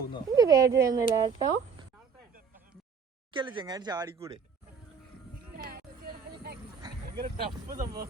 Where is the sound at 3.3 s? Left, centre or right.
Centre.